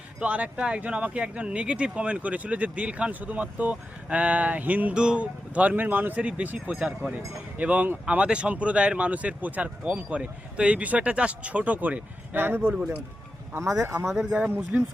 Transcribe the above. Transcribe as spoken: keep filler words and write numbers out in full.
তো আর একটা একজন আমাকে একজন নেগেটিভ কমেন্ট করেছিল যে দিল খান শুধুমাত্র আহ, হিন্দু ধর্মের মানুষেরই বেশি প্রচার করে এবং আমাদের সম্প্রদায়ের মানুষের প্রচার কম করে। তো এই বিষয়টা জাস্ট ছোট করে। না, আমি বলি বলি আমাদের আমাদের আমাদের যারা মুসলিম।